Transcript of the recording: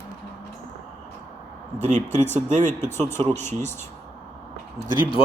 Дріб 39546 дріб.